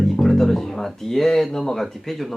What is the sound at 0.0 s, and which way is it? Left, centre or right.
Speech, centre.